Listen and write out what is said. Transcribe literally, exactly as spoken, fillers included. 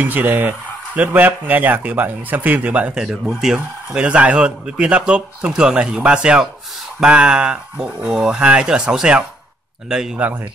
Chỉ để lướt web, nghe nhạc thì bạn xem phim thì bạn có thể được bốn tiếng. Vậy nó dài hơn. Với pin laptop thông thường này thì có ba cell, ba bộ hai tức là sáu cell. Ở đây chúng ta có thể.